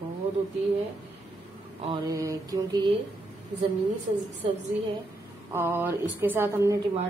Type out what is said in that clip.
बहुत होती है और क्योंकि ये ज़मीनी सब्ज़ी है। और इसके साथ हमने टमाटर।